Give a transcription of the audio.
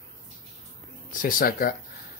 Se saca.